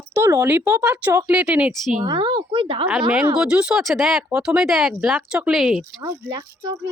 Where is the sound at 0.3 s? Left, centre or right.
Right.